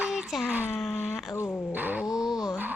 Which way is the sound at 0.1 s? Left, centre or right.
Centre.